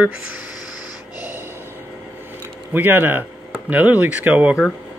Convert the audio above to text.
We got another Luke Skywalker.